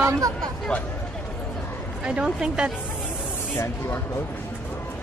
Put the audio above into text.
What? I don't think that's Scan QR code.